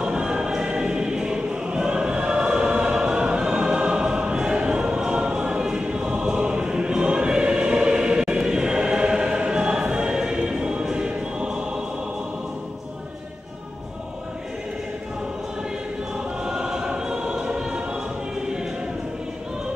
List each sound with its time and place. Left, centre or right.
0.0 s choir: centre
16.4 s choir: centre